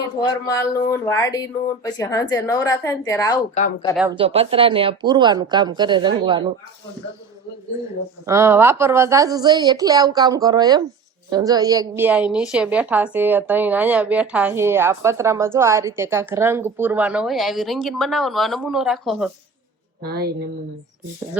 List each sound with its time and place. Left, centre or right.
0.4 s speech: centre
4.1 s speech: right
8.3 s a woman's voice: centre
20.1 s a woman's voice: right